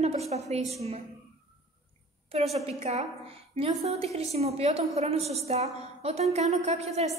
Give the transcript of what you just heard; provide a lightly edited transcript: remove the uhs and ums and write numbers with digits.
Να προσπαθήσουμε. Προσωπικά, νιώθω ότι χρησιμοποιώ τον χρόνο σωστά όταν κάνω κάποια δραστηριότητα.